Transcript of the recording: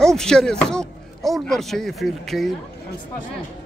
أو في شارع السوق أو ال marché فين كاين.